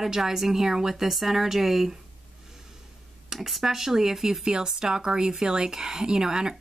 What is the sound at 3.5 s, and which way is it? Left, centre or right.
Speech, centre.